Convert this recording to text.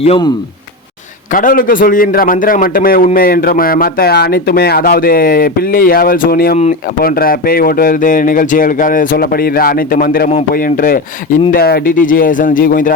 கடவுளுக்கு சொல்கின்ற மந்திரம் மட்டுமே உண்மை என்றும் மற்ற அனைத்துமே, அதாவது பில்லி ஏவல் சூனியம் போன்ற பேய் ஓட்டுவது நிகழ்ச்சிகளுக்காக சொல்லப்படுகின்ற அனைத்து மந்திரமும் பொய் என்று இந்த DTGSN G.